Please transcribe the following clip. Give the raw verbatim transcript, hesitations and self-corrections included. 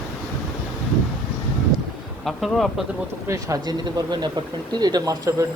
আপনারাও আপনাদের মতো করে সাজিয়ে নিতে পারবেন অ্যাপার্টমেন্টটির। এটা মাস্টার বেডরুম।